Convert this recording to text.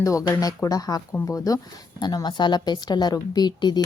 ಒಂದು ಒಗ್ಗರಣೆ ಕೂಡ ಹಾಕ್ಕೊಬೋದು. ನಾನು ಮಸಾಲ ಪೇಸ್ಟೆಲ್ಲ ರುಬ್ಬಿ ಇಟ್ಟಿದ್ದೀನಿ.